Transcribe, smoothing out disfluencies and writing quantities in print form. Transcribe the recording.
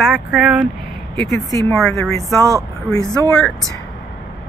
Background, you can see more of the resort.